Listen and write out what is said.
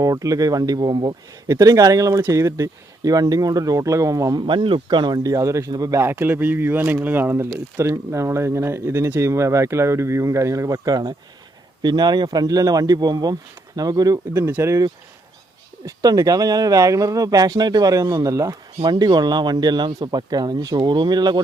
റോട്ടിലൊക്കെ വണ്ടി പോകുമ്പോൾ ഇത്രയും കാര്യങ്ങൾ നമ്മൾ ചെയ്തിട്ട് ഈ വണ്ടിയും കൊണ്ട് റോട്ടിലൊക്കെ പോകുമ്പോൾ വൻ ലുക്കാണ് വണ്ടി, യാതൊരു രക്ഷയില്ല. ഇപ്പോൾ ബാക്കിൽ ഇപ്പോൾ ഈ വ്യൂ തന്നെ നിങ്ങൾ കാണുന്നില്ലേ, ഇത്രയും നമ്മൾ ഇങ്ങനെ ഇതിന് ചെയ്യുമ്പോൾ ബാക്കിലെ ഒരു വ്യൂവും കാര്യങ്ങളൊക്കെ പക്കാണ്. പിന്നെ ആണെങ്കിൽ ഫ്രണ്ടിൽ തന്നെ വണ്ടി പോകുമ്പോൾ നമുക്കൊരു ഇതുണ്ട്, ചെറിയൊരു ഇഷ്ടമുണ്ട്. കാരണം ഞാൻ വാഗണറിന് പാഷനായിട്ട് പറയുന്നൊന്നല്ല, വണ്ടി കൊള്ളാം, വണ്ടിയെല്ലാം പക്കയാണ്. ഇനി ഷോറൂമിലുള്ള കുറച്ച്